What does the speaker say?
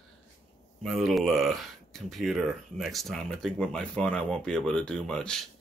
My little computer next time. I think with my phone I won't be able to do much.